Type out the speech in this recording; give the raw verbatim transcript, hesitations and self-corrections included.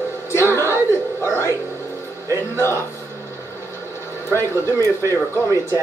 Dad! Enough, all right? Enough! Franklin, do me a favor. Call me a taxi.